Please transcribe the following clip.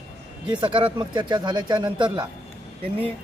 जी सकारात्मक चर्चा झाल्याच्या नंतरला त्यांनी.